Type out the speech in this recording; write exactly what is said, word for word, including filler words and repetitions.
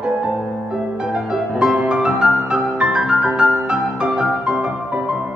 (no speech)